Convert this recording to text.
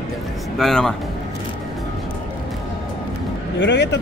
Dale nomás. Yo creo que esta.